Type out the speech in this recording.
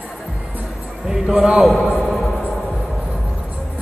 Peitoral.